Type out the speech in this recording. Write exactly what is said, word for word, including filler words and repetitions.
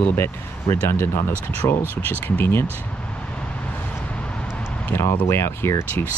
Little bit redundant on those controls, which is convenient. Get all the way out here to